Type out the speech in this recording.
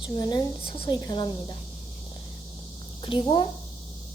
주면은 서서히 변합니다. 그리고.